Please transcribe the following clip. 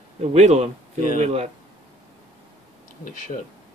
Whittle them. Feel whittle that. Holy shit.